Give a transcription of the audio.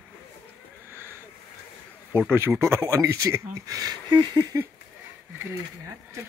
Photo shoot हो रहा हुआ नीचे। ग्रेट यार।